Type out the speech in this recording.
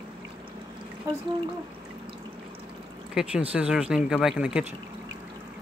I was gonna go. Kitchen scissors need to go back in the kitchen.